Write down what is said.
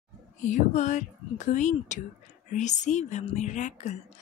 You are going to receive a miracle.